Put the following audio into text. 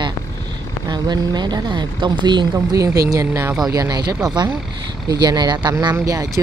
Bên mé đó là công viên. Công viên thì nhìn vào giờ này rất là vắng, vì giờ này là tầm 5 giờ chưa.